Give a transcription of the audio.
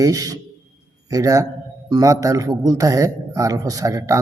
এটা মাথা অল্প গুল থাকে আর অল্প সাইডে টান।